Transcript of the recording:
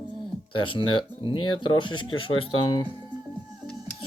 Теж не. Ні, трошечки щось там.